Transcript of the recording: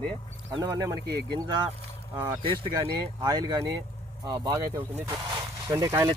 అందువల్లనే మనకి గింజ టేస్ట్ కానీ ఆయిల్ కానీ బాగా అయితే ఉంటుంది. చూడండి కాయలు.